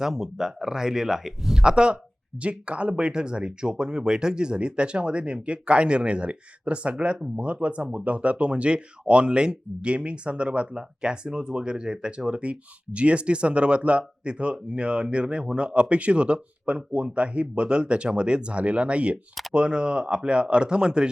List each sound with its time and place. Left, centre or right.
0.0 s speech: centre
1.6 s speech: right